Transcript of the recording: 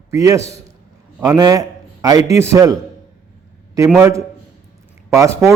PS અને IT cell તેમજ passport.